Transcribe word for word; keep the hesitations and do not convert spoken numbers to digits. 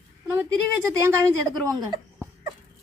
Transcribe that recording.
நம்ம திருவி வச்ச தேங்காயும் சேர்த்துக்குருவோங்க.